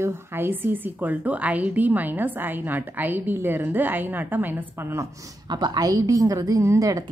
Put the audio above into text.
IC is equal to ID minus I naught. ஐடியிலேருந்து ஐ நாட்டை minus பண்ணணும். அப்போ ஐடிங்கிறது இந்த இடத்துல.